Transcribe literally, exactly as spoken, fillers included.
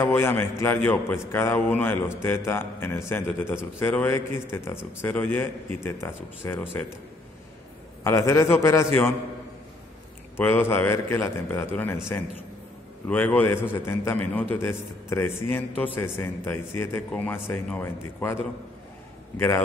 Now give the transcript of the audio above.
Voy a mezclar yo pues cada uno de los teta en el centro, teta sub cero x, teta sub cero y y teta sub cero z. Al hacer esa operación, puedo saber que la temperatura en el centro, luego de esos setenta minutos, es de trescientos sesenta y siete coma seiscientos noventa y cuatro grados.